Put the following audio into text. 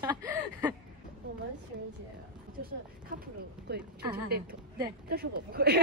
我们情人节就是 couple 会出去 date，对，但是我不会。